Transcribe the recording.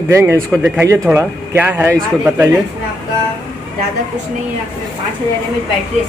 देंगे इसको दिखाइए थोड़ा क्या है, इसको बताइए। इसमें आपका ज़्यादा कुछ नहीं है, आपका 5000 mAh battery.